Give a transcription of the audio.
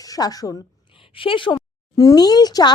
শাসন। সে সময় নীল।